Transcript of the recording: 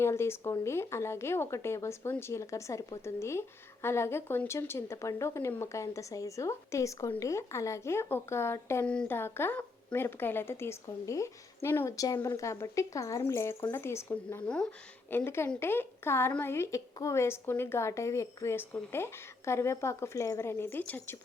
తీసుకోండి. అలాగే 1 table spoon జీలకర్ర సరిపోతుంది. అలాగే కొంచెం చింతపండు ఒక నిమ్మకాయ అంత సైజు తీసుకోండి. అలాగే ఒక 10 దాకా మిరపకాయలు అయితే తీసుకోండి. నేను ఉజ్జాయింపును కాబట్టి కారం లేకుండా తీసుకుంటున్నాను. ఎందుకంటే కారం అవి ఎక్కువ వేసుకుని ఘాటు అవి ఎక్కువ వేసుకుంటే కరివేపాకు ఫ్లేవర్ అనేది చచ్చిపోతుంది.